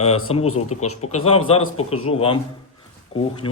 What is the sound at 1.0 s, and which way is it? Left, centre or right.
A man's voice, left.